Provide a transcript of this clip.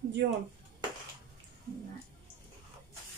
جون.